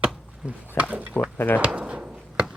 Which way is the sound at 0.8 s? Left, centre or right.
Right.